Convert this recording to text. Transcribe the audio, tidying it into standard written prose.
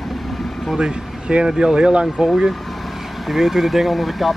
Voor degenen die al heel lang volgen, die weten hoe de dingen onder de kap.